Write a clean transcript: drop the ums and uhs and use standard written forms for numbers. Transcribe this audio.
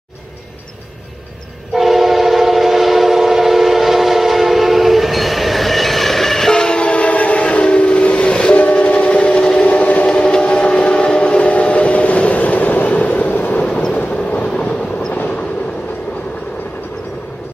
(no speech)